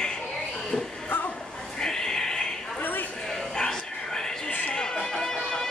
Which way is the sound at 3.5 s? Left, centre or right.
Centre.